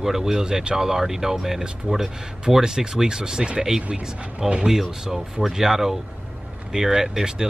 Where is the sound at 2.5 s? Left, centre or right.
Centre.